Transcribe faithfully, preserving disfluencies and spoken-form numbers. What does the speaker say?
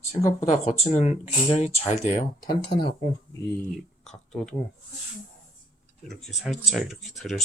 생각보다 거치는 굉장히 잘 돼요. 탄탄하고 이 각도도 이렇게 살짝 이렇게 들을.